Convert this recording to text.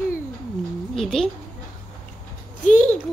ఇది.